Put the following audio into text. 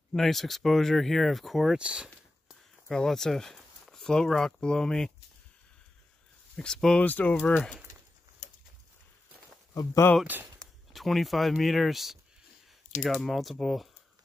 Nice exposure here of quartz. Got lots of float rock below me. Exposed over about 25 meters. You got multiple